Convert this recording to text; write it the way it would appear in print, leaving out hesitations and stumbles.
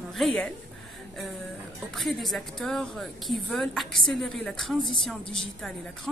Réel auprès des acteurs qui veulent accélérer la transition digitale et la